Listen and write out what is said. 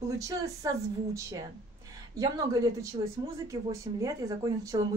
Получилось созвучие. Я много лет училась музыке, 8 лет, я закончила.